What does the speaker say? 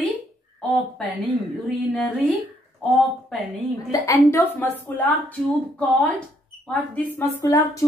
Opening, urinary opening. The end of muscular tube called what? This muscular tube?